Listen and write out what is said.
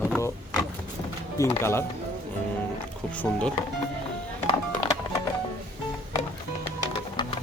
হলো pink colour, খুব সুন্দর।